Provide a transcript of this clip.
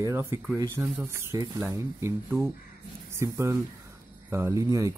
Pair of equations of straight line into simple linear.